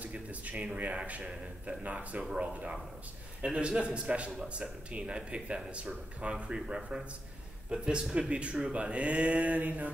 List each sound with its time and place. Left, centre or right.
0.0 s speech: right